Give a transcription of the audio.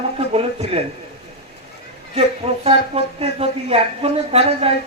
আমাকে বলেছিলেন যে প্রচার করতে যদি একজনের ধারে যাই।